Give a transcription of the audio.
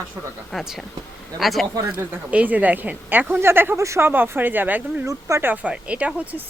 700 টাকা। আচ্ছা। আচ্ছা, অফারের ড্রেস দেখাবো। এই যে দেখেন, এখন যা দেখাবো সব অফারে যাবে, একদম লুটপাট অফার। এটা হচ্ছে।